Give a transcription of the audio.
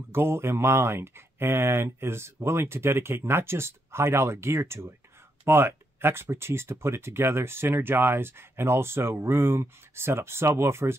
goal in mind and is willing to dedicate not just high dollar gear to it, but expertise to put it together, synergize, and also room, set up subwoofers.